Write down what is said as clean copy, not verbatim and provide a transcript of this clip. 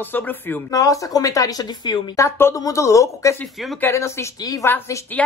Sobre o filme. Nossa, comentarista de filme. Tá todo mundo louco com esse filme, querendo assistir, vai assistir.